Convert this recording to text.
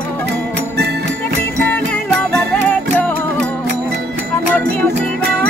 Se fijan en los barbechos, amor mío, si va.